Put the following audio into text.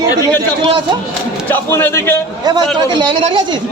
এদিকে চাপুন, চাপুন এদিকে। এ ভাই, তোরা কি লাইনে দাঁড়িয়ে আছিস?